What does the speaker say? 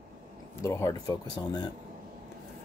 A little hard to focus on that.